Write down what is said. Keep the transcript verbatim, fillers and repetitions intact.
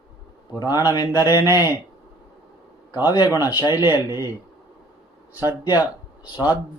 ಪುರಾಣವೆಂದರೇನೇ ಕಾವ್ಯಗುಣ ಶೈಲಿಯಲ್ಲಿ ಸದ್ಯ ಸ್ವಾದ್.